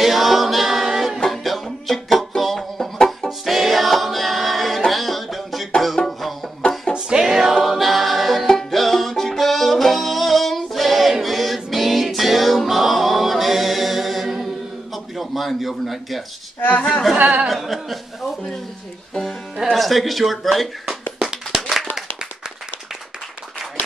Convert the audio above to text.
All night, now don't you go home. Stay all night, now don't you go home. Stay all night, don't you go home. Stay with me till morning. Hope you don't mind the overnight guests. Open invitation. Let's take a short break.